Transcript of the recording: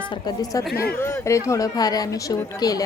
सारखं दिसत नाही, तरी थोडंफार आम्ही शूट केलं.